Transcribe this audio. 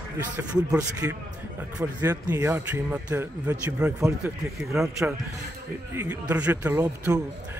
Vi ste fudbalski kvalitetniji, jači, imate veći broj kvalitetnih igrača, držite loptu.